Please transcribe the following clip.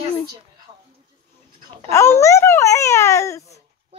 A little ass.